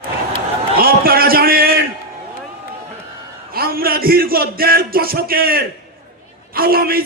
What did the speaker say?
আপনারা জানেন, আমরা দীর্ঘ 1.5 দশকের আওয়ামী।